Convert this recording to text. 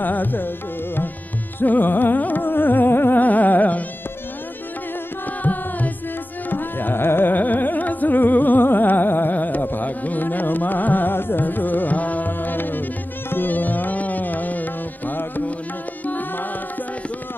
Fagun मास. फागुन मास. फागुन.